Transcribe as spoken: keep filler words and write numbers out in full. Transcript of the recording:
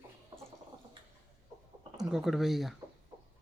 ఇంకొకటి వెయ్యి ఇక.